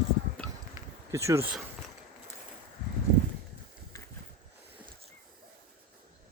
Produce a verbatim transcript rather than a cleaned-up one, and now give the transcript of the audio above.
Geçiyoruz.